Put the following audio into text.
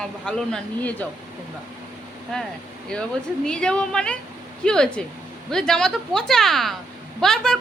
ভালো না, নিয়ে যাও তোমরা। হ্যাঁ, এবার বলছে নিয়ে যাবো মানে কি হয়েছে? বলছে জামা তো পচা, বারবার।